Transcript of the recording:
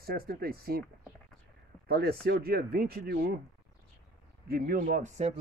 1935. Faleceu dia 20 de 1 de 1900.